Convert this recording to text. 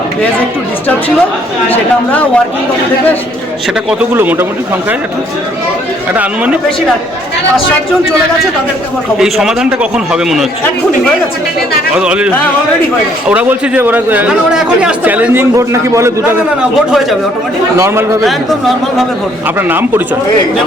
বেশ একটু ডিস্টার্ব ছিল, সেটা আমরা ওয়ার্কিং কমিটি থেকে। সেটা কতগুলো মোটামুটি সংখ্যায় একটা আনুমানিক? বেশি না, 5-7 জন চলে গেছে, তাদেরকে আবার খবর। এই সমাধানটা কখন হবে মনে হচ্ছে? এক্ষুনি হয়ে গেছে। Already? হ্যাঁ, অলরেডি হয়ে গেছে। ওরা বলছে যে ওরা না, ওরা এখনই আসতে পারে। চ্যালেঞ্জিং ভোট নাকি বলে দুটো। না না না, ভোট হয়ে যাবে অটোমেটিক। নর্মাল ভাবে? একদম নর্মাল ভাবে ভোট। আপনার নাম, পরিচয়?